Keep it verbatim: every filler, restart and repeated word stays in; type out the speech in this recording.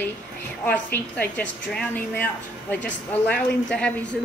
I think they just drown him out. They just allow him to have his little.